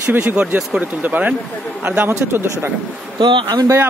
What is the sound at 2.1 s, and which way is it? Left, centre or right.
Speech, right.